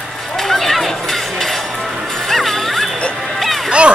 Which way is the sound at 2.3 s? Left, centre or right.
Centre.